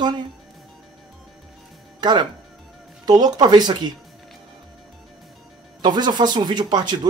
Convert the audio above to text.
Cara, tô louco pra ver isso aqui. Talvez eu faça um vídeo parte 2.